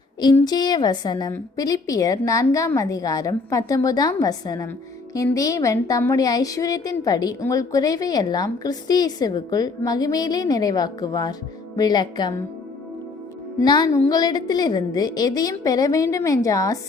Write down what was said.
இன்றைய வசனம் பிலிப்பியர் 4ஆம் அதிகாரம் 19ஆம் வசனம். என் தேவன் தம்முடைய ஐஸ்வர்யத்தின்படி உங்கள் குறைவை எல்லாம் கிறிஸ்து இயேசுவுக்குள் மகிமையிலே நிறைவாக்குவார். விளக்கம்: நான் உங்களிடத்திலிருந்து எதையும் பெற வேண்டும் என்ற ஆசை.